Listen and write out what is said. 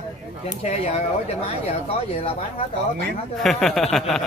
Trên xe giờ, ở trên máy giờ có gì là bán hết rồi, tặng hết rồi.